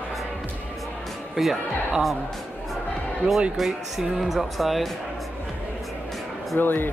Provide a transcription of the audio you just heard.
But yeah, really great scenes outside. Really